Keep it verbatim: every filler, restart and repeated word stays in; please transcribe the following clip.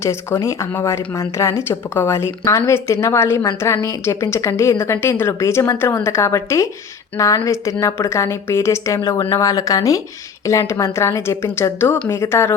చేసుకొని అమ్మవారి మంత్రాన్ని చెప్పుకోవాలి. నాన్ వెజ్ తిన్న వాళ్ళు మంత్రాన్ని జపించకండి, ఎందుకంటే ఇందులో బీజ మంత్రం ఉంది కాబట్టి నాన్ వెజ్ తిన్నప్పుడు కానీ పీరియడ్స్ టైంలో ఉన్న వాళ్ళు కానీ ఇలాంటి మంత్రాన్ని జపించొద్దు. మిగతా.